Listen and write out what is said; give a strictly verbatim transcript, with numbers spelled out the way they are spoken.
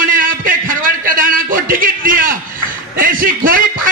आपके खरवड़ चदाना को टिकट दिया। ऐसी कोई।